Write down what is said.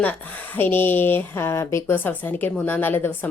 ഇനി big boss അവസാനിക്കാൻ 3-4 ദിവസം.